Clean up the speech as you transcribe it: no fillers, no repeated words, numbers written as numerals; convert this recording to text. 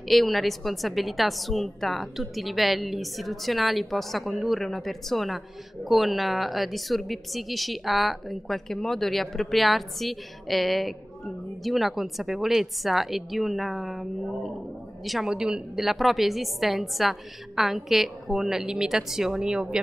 E una responsabilità assunta a tutti i livelli istituzionali possa condurre una persona con disturbi psichici a in qualche modo riappropriarsi di una consapevolezza e di una, diciamo, della propria esistenza anche con limitazioni ovviamente.